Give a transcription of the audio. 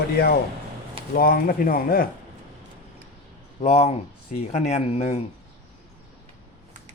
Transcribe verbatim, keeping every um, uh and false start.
เดียว ลองนะพี่น้องเนอะ ลองสี่คะแนนหนึ่ง